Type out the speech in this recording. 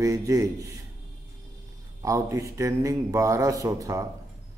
Wages outstanding 1200 था।